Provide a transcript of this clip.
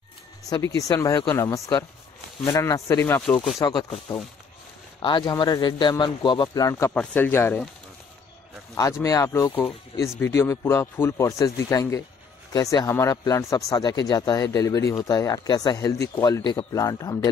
सभी किसान भाइयों को नमस्कार, मेरा नर्सरी में आप लोगों को स्वागत करता हूँ। आज हमारा red diamond guava plant का पार्सल जा रहे हैं। आज मैं आप लोगों को इस वीडियो में पूरा फुल प्रोसेस दिखाएंगे, कैसे हमारा प्लांट सब सजा के जाता है, डिलीवरी होता है और कैसा हेल्दी क्वालिटी का प्लांट हम।